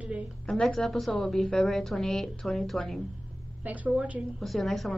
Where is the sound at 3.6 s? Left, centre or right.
Right.